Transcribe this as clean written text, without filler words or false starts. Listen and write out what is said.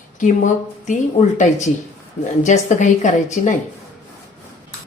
की मग ती उलटायची, जास्त घाई करायची नाही.